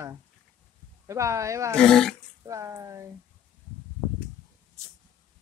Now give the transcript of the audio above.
บ๊ายบาย บ๊ายบาย บ๊ายบาย